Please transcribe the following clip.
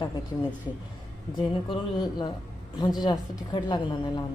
टाकायची मिरची, जेणेकरून म्हणजे जास्त तिखट लागणार नाही लहान.